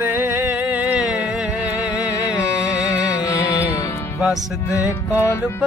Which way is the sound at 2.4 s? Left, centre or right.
Left.